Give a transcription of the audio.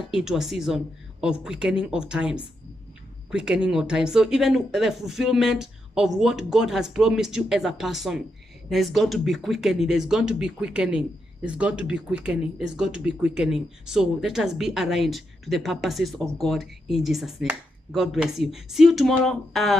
Into a season of quickening of times. Quickening of times. So even the fulfillment of what God has promised you as a person, there's going to be quickening. There's going to be quickening. There's going to be quickening. There's going to be quickening. So let us be aligned to the purposes of God in Jesus' name. God bless you. See you tomorrow.